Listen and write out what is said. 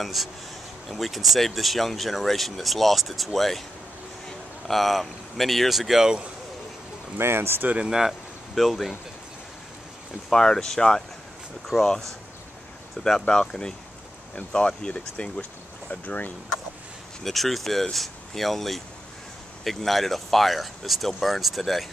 And we can save this young generation that's lost its way. Many years ago, a man stood in that building and fired a shot across to that balcony and thought he had extinguished a dream. And the truth is, he only ignited a fire that still burns today.